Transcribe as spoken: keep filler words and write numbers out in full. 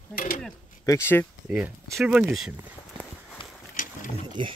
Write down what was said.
백십? 예. 칠 번 주시면 돼요. 예.